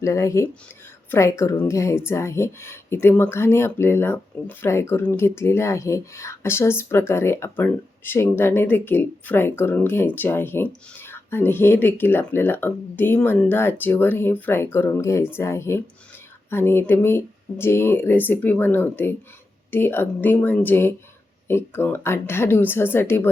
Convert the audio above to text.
आपल्याला हे फ्राय करून घ्यायचं आहे. इथे मखाने आपल्याला फ्राय करून घेतलेले आहे. अशाच प्रकारे आपण शेंगदाणे देखील फ्राय करून घ्यायचे आहे आणि हे देखील आपल्याला अगदी मंद आचेवर हे फ्राय करून घ्यायचे आहे. आणि इथे मी जी रेसिपी बनवते ती अगदी म्हणजे एक 8-10 दिवसासाठी.